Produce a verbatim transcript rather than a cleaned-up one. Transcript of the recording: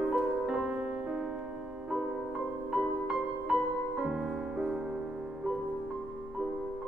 (no speech)